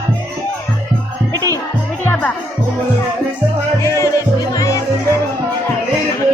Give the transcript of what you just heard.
ఇటు ఇటు అబ్బా.